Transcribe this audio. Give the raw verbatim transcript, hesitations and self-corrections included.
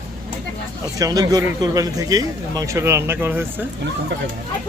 আজকে আমাদের গরুর কোরবানি থেকেই মাংসটা রান্না করা হয়েছে। কোনটা খাবেন?